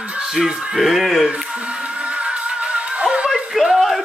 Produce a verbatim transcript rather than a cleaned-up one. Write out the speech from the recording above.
She's pissed. Oh my god.